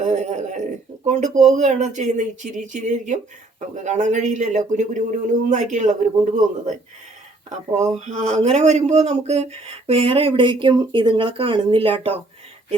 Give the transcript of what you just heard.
കൊണ്ടുപോവുകയാണ് ചെയ്യുന്നത്. ഇച്ചിരി ഇച്ചിരി ആയിരിക്കും, നമുക്ക് കാണാൻ കഴിയില്ലല്ലോ, കുനു കുനു കുനു കുനുന്നാക്കിയുള്ള അവർ കൊണ്ടുപോകുന്നത്. അപ്പോൾ അങ്ങനെ വരുമ്പോൾ നമുക്ക് വേറെ എവിടേക്കും ഇതുങ്ങളെ കാണുന്നില്ല കേട്ടോ.